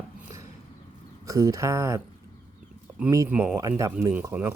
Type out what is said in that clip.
คือถ้า มีดหมออันดับหนึ่งของน